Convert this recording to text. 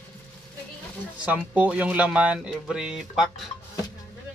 10 yung laman every pack.